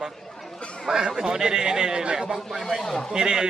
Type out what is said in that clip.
อ๋อ นี่ นี่ นี่